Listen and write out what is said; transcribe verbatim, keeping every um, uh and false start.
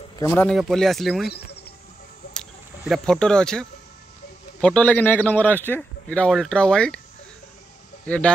Camera ନିକେ ପଲେଇ ଆସିଲି ମୁଇଁ। ଏଇଟା ଫଟୋରେ ଅଛେ, ଫଟୋ ଲାଗି ଏକ ନମ୍ବର ଆସୁଛେ। ଏଇଟା ଅଲ୍ଟ୍ରା ୱାଇଡ୍। ଏ।